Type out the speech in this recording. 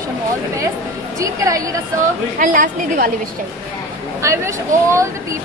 All the best. जीत कर आइएगा sir. And lastly Diwali wish चाहिए। I wish all the people.